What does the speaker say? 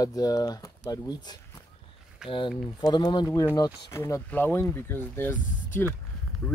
Bad wheat. And for the moment we're not plowing because there's still.